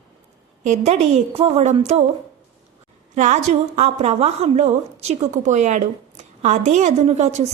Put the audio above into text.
ఎద్దడి ఎక్కువవడంతో రాజు ఆ ప్రవాహంలో చిక్కుకుపోయాడు. అదే అదునుగా చూసిన.